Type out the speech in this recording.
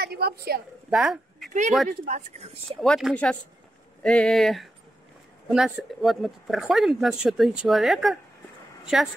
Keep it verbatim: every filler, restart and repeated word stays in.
Вообще. Да? Вот. Без масках все. Вот мы сейчас... Э, у нас... Вот мы тут проходим, у нас еще три человека. Сейчас.